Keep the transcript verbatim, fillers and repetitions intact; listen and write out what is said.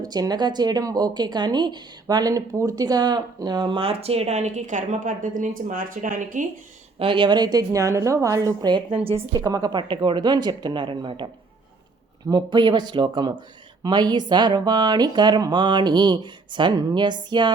చిన్నగా చేయడం ఓకే, కానీ వాళ్ళని పూర్తిగా మార్చేయడానికి, కర్మ పద్ధతి నుంచి మార్చడానికి ఎవరైతే జ్ఞానులో వాళ్ళు ప్రయత్నం చేసి తికమక పట్టకూడదు అని చెప్తున్నారనమాట. ముప్పైవ శ్లోకము. మయి సర్వాణి కర్మాణి సన్యస్య.